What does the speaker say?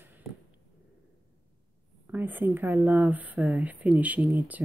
I think I love finishing it.